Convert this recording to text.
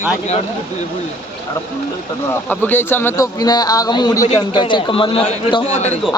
അപ്പൊ ഗൈസ്, നമ്മ തൊപ്പിനെ ആകെ മൂടിക്കണ്ട ചെക്കന്മാർ മൊത്തം.